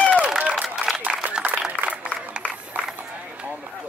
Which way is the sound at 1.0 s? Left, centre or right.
Right.